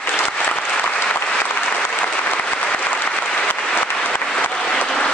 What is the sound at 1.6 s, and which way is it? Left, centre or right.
Applause, left.